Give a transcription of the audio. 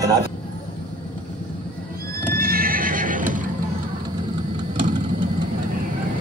And I.